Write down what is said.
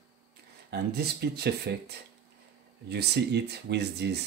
And this pitch effect, you see it with this